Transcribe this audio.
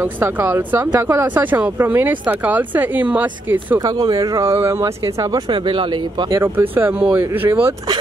Stakalca. Tako da sad ćemo promijeniti stakalce i maskicu. Kako mi je žao ove maskica, baš mi je bila lipa jer opisuje moj život.